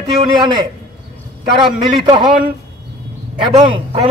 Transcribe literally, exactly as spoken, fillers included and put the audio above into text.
ইউনিয়নে তারা মিলিত হন এবং।